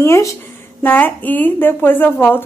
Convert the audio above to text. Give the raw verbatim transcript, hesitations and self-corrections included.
Né? E depois eu volto.